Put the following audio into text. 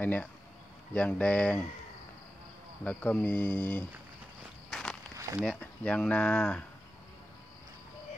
ไอเนี้ย ยางแดง แล้วก็มี อันเนี้ยยางนา